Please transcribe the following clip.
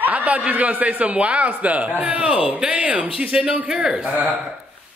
I thought you was going to say some wild stuff. No, damn. She said no one cares.